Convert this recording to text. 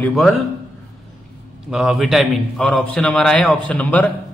Vitamin. और option हमारा है ऑप्शन नंबर